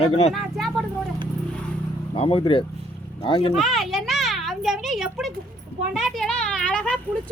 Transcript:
நான் சாப்பாடு. நமக்கு தெரியாது. நான் என்ன? என்ன அவங்க அவங்க எப்படி பொண்டாட்டி எல்லாம் அழகா குளிச்சு.